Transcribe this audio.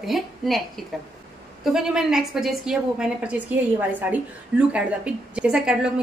हैं नेक्स्ट की तरफ। तो फिर जो मैंने नेक्स्ट परचेज किया वो मैंने परचेज की है ये वाली sari, look at the pic. जैसा कैटलॉग में।